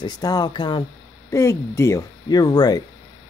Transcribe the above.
StyleCon, big deal. You're right.